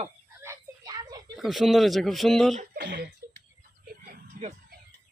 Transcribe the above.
খুব সুন্দর হয়েছে, খুব সুন্দর। ঠিক আছে।